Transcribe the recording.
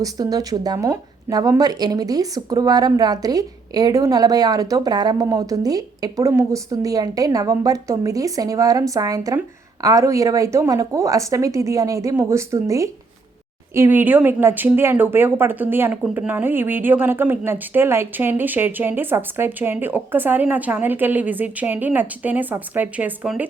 ముగుస్తుందో చూద్దాము. నవంబర్ 8 శుక్రవారం రాత్రి 7:46తో ప్రారంభమవుతుంది. ఎప్పుడు ముగుస్తుంది అంటే నవంబర్ 9 శనివారం సాయంత్రం 6:20తో మనకు అష్టమి తిథి అనేది ముగుస్తుంది. ఈ వీడియో మీకు నచ్చింది అండ్ ఉపయోగపడుతుంది అనుకుంటున్నాను. ఈ వీడియో కనుక మీకు నచ్చితే లైక్ చేయండి, షేర్ చేయండి, సబ్స్క్రైబ్ చేయండి. ఒక్కసారి నా ఛానల్కి వెళ్ళి విజిట్ చేయండి. నచ్చితేనే సబ్స్క్రైబ్ చేసుకోండి.